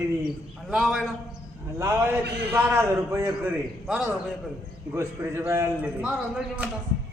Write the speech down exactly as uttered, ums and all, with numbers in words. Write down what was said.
आणि लावायला? लावायला ती बारा हजार रुपये एकर आहे. बारा हजार रुपये एकर. गोसपरीच्या बाया आलेले ते. महाराज लय निवांत.